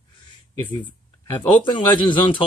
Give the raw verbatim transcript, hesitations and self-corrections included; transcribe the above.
If you have opened Legends Untold.